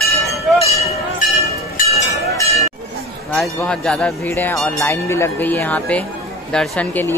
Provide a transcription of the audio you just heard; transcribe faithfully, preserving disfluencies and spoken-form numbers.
Guys बहुत ज़्यादा भीड़ है और लाइन भी लग गई है यहाँ पे दर्शन के लिए।